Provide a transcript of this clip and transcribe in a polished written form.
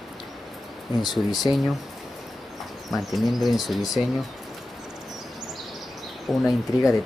En su diseño, manteniendo en su diseño una intriga de